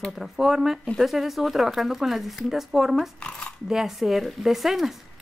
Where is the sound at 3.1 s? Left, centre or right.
Centre.